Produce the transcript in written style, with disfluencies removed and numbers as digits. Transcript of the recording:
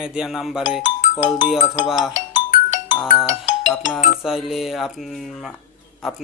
দেওয়া নাম্বারে কল দিয়ে অথবা আপনারা চাইলে।